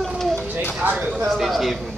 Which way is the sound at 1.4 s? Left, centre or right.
Centre.